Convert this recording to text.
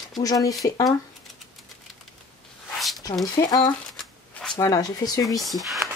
Où j'en ai fait un. J'en ai fait un. Voilà, j'ai fait celui-ci.